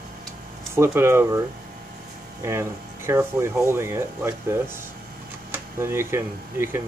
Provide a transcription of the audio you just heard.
Flip it over and carefully holding it like this. Then you can